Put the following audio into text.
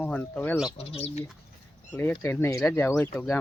મોહન તો વહેલો પણ હોઈ ગયો, એટલે એક નહીં રજા હોય તો ગામ.